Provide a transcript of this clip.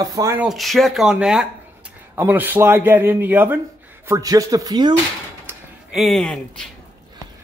A final check on that. I'm going to slide that in the oven for just a few, and